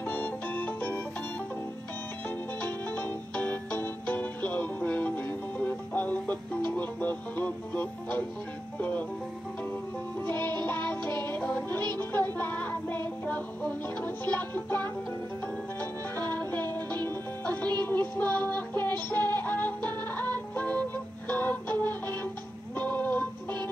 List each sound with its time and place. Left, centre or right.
0.0 s organ: left
2.9 s music: left
11.0 s music: right
11.2 s music: left
16.2 s music: left
18.1 s a sound: left
18.9 s synthetic singing: left
19.3 s music: left